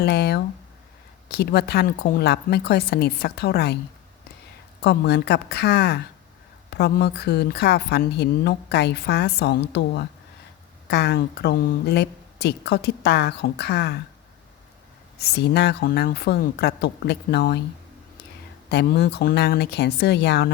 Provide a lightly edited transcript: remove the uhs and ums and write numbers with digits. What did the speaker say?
แล้ว คิดว่าท่านคงหลับไม่ค่อยสนิทสักเท่าไหร่ ก็เหมือนกับข้า เพราะเมื่อคืนข้าฝันเห็นนกไก่ฟ้าสองตัว กางกรงเล็บจิกเข้าที่ตาของข้า สีหน้าของนางเฟิ่งกระตุกเล็กน้อย แต่มือของนางในแขนเสื้อยาว